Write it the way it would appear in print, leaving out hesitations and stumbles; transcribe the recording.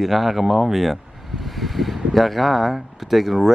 Die rare man weer. Ja, raar betekent.